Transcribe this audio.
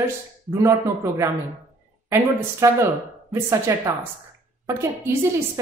Do not know programming and would struggle with such a task, but can easily